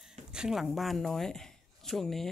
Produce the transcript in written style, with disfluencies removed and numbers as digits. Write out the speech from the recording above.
ข้างหลังบ้านน้อย ช่วงนี้